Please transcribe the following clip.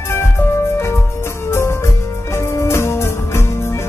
(no speech)